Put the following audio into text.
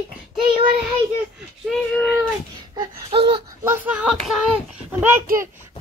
Tell you what I hate to stranger I lost my hot sign. I'm back to.